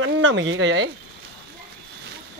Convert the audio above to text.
Enom iki kayake.